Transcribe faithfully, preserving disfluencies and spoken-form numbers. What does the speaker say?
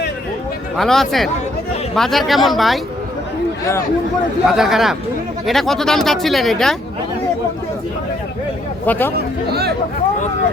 ভালো আছেন? বাজার কেমন ভাই? বাজার খারাপ। এটা কত দাম চাচ্ছিলেন? এটা কত?